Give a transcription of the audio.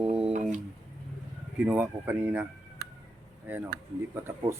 Kinuha ko kanina. Ayan o, hindi pa tapos.